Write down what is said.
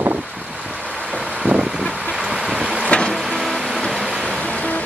(no speech)